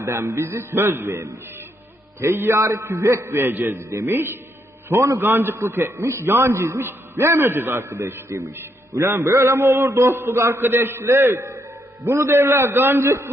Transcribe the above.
Bizi söz vermiş. Teyyare tüfek vereceğiz demiş. Sonra gancıklık etmiş, yan çizmiş, vermeyeceğiz arkadaş demiş. Ulan böyle mi olur dostluk arkadaşlık? Bunu derler gancıklık.